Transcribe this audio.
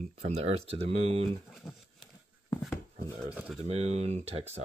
From the Earth to the Moon. From the Earth to the Moon, Tex.